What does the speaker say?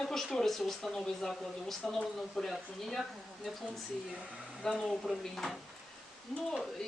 Кошторису установи закладу у встановленому порядку ніяк не функції даного управління. Ну,